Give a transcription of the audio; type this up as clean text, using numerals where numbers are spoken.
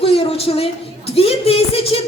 Виручили 2000.